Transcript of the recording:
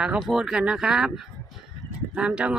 ข้าวโพดกันนะครับ ตามเจ้า